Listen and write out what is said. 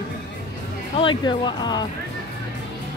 I like the